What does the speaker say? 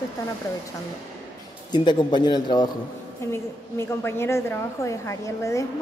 Están aprovechando. ¿Quién te acompañó en el trabajo? Mi compañero de trabajo es Ariel Ledesma.